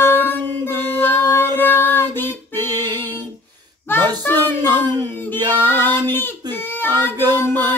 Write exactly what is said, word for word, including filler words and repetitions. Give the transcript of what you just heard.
ஆராதிப்பேன். வசனம் தியானித்து அகம.